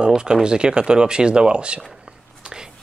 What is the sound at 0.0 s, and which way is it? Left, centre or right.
Speech, centre.